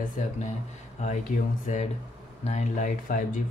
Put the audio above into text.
से अपने iQOO Z9 Lite 5G।